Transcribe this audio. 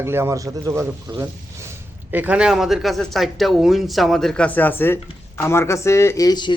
লাগলে আমার সাথে যোগাযোগ করবেন। এখানে আমাদের কাছে 4টা উইন্স আমাদের কাছে আছে। আমার কাছে এই।